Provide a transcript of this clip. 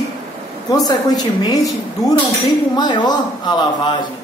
Consequentemente, dura um tempo maior a lavagem.